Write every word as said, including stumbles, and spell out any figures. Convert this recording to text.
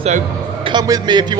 So come with me if you